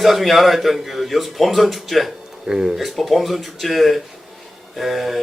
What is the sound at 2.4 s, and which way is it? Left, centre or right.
Speech, centre.